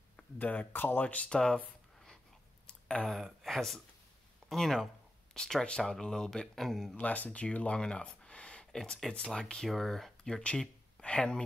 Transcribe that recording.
The college stuff has, you know, stretched out a little bit and lasted you long enough. It's like your cheap hand-me.